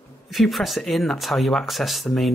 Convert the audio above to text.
If you press it in, that's how you access the main